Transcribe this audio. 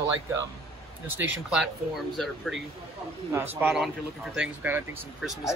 Like station platforms that are pretty spot on if you're looking for things. We've got, I think, some Christmas.